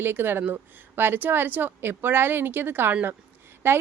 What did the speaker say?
നടന്നു. വരച്ചോ വരച്ചോ, എപ്പോഴായാലും എനിക്കത് കാണണം.